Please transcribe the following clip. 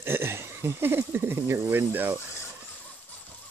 In your window.